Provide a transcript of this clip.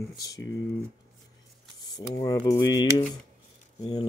2, 4, I believe. And